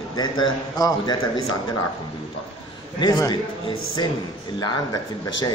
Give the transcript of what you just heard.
Data و database عندنا على الكمبيوتر. نسبه السن اللي عندك في البشاير.